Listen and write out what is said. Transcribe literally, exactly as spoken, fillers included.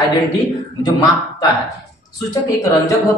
Identity जो मापता है। सूचक एक रंजक होता।